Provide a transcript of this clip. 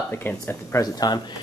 At the present time.